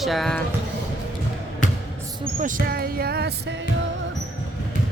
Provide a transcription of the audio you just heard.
Super shy 하세요.